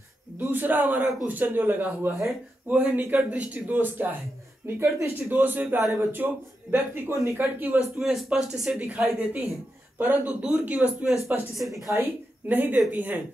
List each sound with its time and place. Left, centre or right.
0.4 s speech: right
4.6 s speech: right
5.3 s speech: right
8.0 s speech: centre
8.7 s speech: centre
11.8 s speech: right
12.4 s speech: right